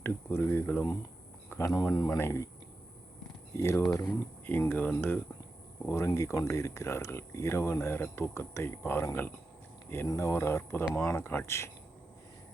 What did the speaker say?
சிட்டுக்குருவிகளும் கணவன் மனைவி இருவரும் இங்கு வந்து உறங்கிக் கொண்டு இருக்கிறார்கள். இரவு நேர தூக்கத்தை பாருங்கள், என்ன ஒரு அற்புதமான காட்சி.